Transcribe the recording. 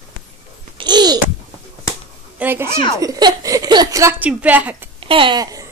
And I got you. I got you back.